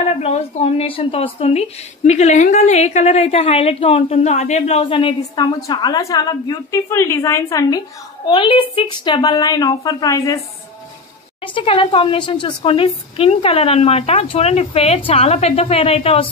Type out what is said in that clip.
Colour blouse combination తో వస్తుంది. మీకు లెహంగాలో ఏ కలర్ అయితే హైలైట్ గా ఉంటుందో అదే బ్లౌజ్ అనేది ఇస్తాము. చాలా చాలా బ్యూటిఫుల్ డిజైన్స్ అండి. Only 699 offer prices. Next colour combination చూసుకోండి, స్కిన్ కలర్ అన్నమాట. చూడండి, ఫేర్ చాలా పెద్ద ఫేర్ అయితే వస్తుంది.